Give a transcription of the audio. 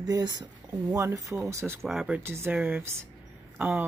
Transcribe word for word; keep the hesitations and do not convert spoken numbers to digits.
This wonderful subscriber deserves. Um,